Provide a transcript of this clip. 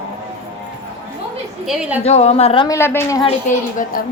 કેવી લાગે? જો અમાર રમીલા બેને સાડી પહેરી બતાવ.